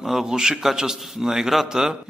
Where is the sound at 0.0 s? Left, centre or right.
Centre.